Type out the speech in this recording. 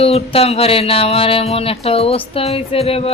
উঠতাম পারি না, আমার এমন একটা অবস্থা হয়েছে রে।